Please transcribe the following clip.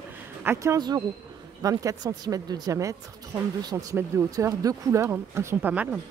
À 15 €. 24 cm de diamètre, 32 cm de hauteur, deux couleurs, hein, elles sont pas mal.